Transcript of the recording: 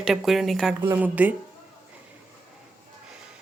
Tap করে নিই কাঠগুলোর মধ্যে।